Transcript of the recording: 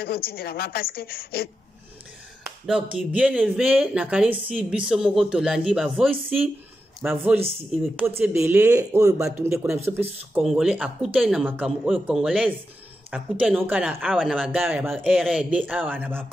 Otindela nga parce que Donc bien aimé, nakanisi biso moko tolandi bavoice ekoti ebele oyo bato, ndeko na biso mpe congolais akutani na makambo oyo, congolaise akutani nango kaka awa na bagare ya ba RD awa na ba.